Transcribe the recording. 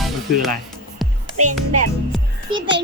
มันคืออะไร เป็นแบบที่เป็น